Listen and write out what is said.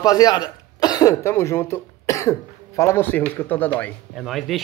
Rapaziada, tamo junto. Fala você, Russo, que eu tô dodói. É nóis, deixa.